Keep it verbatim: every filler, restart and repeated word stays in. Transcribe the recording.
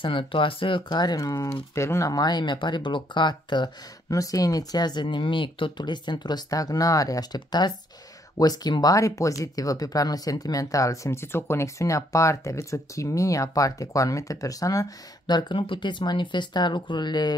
Sănătoasă care pe luna mai mi-apare blocată, nu se inițiază nimic, totul este într-o stagnare, așteptați o schimbare pozitivă pe planul sentimental, simțiți o conexiune aparte, aveți o chimie aparte cu o anumită persoană, doar că nu puteți manifesta lucrurile.